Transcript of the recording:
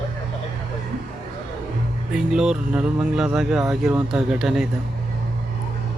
ಬೆಂಗಳೂರು ನೆಲಮಂಗಲದಾಗ ಆಗಿರುವಂಥ ಘಟನೆ ಇದು.